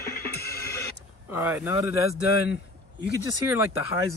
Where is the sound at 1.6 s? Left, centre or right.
Centre.